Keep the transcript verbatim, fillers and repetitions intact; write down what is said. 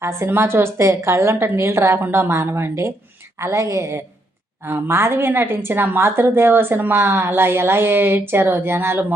ఆ సినిమా చూస్తే కళ్ళంట నీళ్ళు రాకుండా మానవండి. అలాగే మాధవి నటించిన మాతృదేవో సినిమా అలా ఎలా ఏడ్చారో జనాలు.